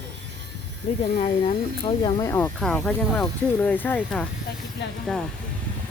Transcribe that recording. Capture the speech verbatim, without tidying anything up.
หรือยังไงนั้นเขายังไม่ออกข่าวเขายังไม่ออกชื่อเลยใช่ค่ะ จ้า